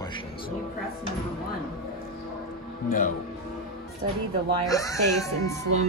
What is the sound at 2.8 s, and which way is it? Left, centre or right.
Speech, left.